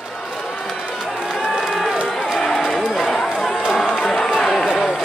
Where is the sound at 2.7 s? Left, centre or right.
Centre.